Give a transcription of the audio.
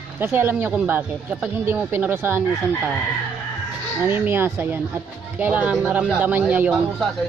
Kasi alam niyo kung bakit. Kapag hindi mo pinarusahan ang isang tao, mamimiyasa yan at kailangan maramdaman niya yung